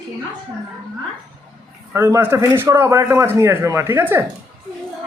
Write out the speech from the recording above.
আর ওই মাছটা ফিনিশ করো, আবার একটা মাছ নিয়ে আসবে মা, ঠিক আছে?